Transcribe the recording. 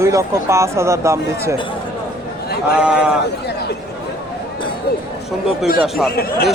2,05,000 দাম দিচ্ছে। সুন্দর দুইটা সার।